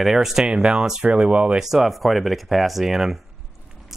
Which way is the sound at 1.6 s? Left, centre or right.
Centre.